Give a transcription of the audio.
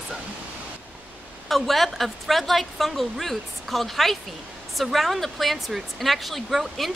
A web of thread-like fungal roots called hyphae surround the plant's roots and actually grow into